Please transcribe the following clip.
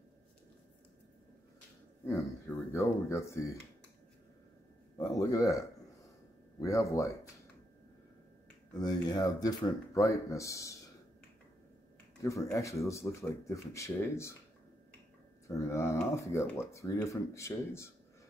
And here we go. We got the, well, look at that. We have light. And then you have different brightness. Different, actually, those look like different shades. Turn it on and off. You got, what, three different shades?